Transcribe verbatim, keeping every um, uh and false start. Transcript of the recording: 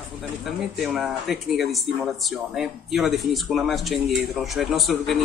Fondamentalmente è una tecnica di stimolazione, io la definisco una marcia indietro, cioè il nostro organismo.